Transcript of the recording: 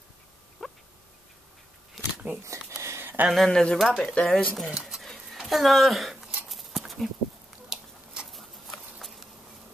It's green. And then there's a rabbit there, isn't there? Hello.